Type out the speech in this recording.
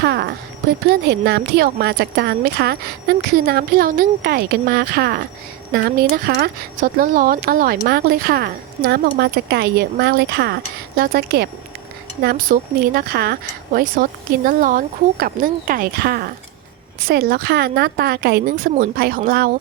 ค่ะ เพื่อนๆเห็นน้ำที่ออกมาจากจานไหมคะ นั่นคือน้ำที่เรานึ่งไก่กันมาค่ะ น้ำนี้นะคะ สดร้อนๆอร่อยมากเลยค่ะ น้ำออกมาจากไก่เยอะมากเลยค่ะ เราจะเก็บ น้ำซุปนี้นะคะ ไว้ซดกินร้อนๆคู่กับนึ่งไก่ค่ะ เสร็จแล้วค่ะหน้าตาไก่นึ่งสมุนไพรของเรา